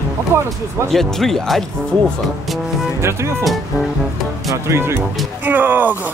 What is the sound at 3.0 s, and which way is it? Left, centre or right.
Speech, right.